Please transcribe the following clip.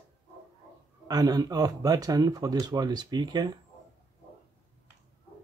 and an off button for this wireless speaker.